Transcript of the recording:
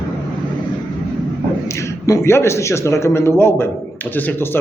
Ну, я б, якщо чесно, рекомендував би, от якщо хто.